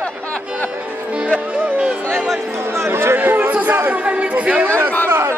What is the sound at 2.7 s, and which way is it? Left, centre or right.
Chatter, right.